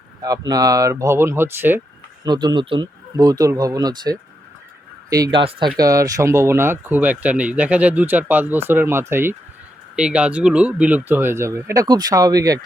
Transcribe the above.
আপনার ভবন হচ্ছে, নতুন নতুন বহুতল ভবন হচ্ছে, এই গাছ থাকার সম্ভাবনা খুব একটা নেই। দেখা যায় 2, 4, 5 বছরের মাথায় এই গাছগুলো বিলুপ্ত হয়ে যাবে। এটা খুব স্বাভাবিক একটা।